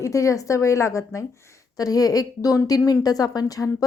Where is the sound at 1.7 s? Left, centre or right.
Left.